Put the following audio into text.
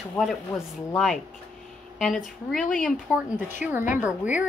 To what it was like. And it's really important that you remember we're